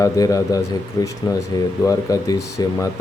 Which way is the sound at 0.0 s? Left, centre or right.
Centre.